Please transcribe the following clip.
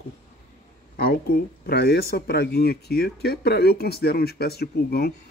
Álcool para essa praguinha aqui, que é eu considero uma espécie de pulgão.